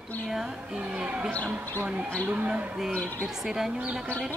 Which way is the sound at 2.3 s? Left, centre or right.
Right.